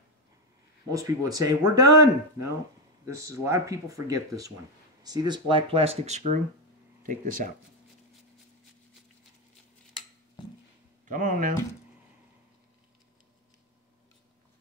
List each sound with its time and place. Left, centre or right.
0.9 s speech: centre; by 7.5 s right
11.1 s speech: right